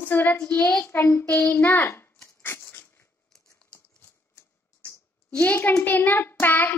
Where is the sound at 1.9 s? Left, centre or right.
Left.